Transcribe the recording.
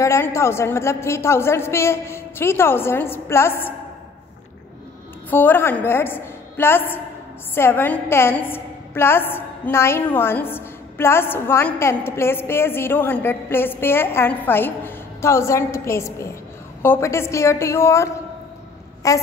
And thousand, मतलब 3 thousands पे है, 3 thousands plus 4 hundreds plus 7 tens plus 9 ones plus 1 tenth place पे है, 0 hundred place पे है and 5 thousand place पे है। Hope it is clear to you all.